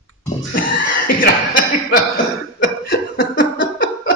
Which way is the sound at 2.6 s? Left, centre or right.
Left.